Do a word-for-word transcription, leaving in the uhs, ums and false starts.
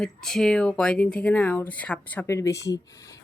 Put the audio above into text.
হচ্ছে ও কয়দিন থেকে না ওর সাপ সাপের বেশি।